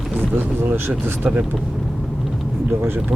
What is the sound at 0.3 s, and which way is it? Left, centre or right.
Speech, right.